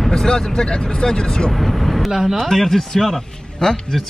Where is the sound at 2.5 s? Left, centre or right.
Centre.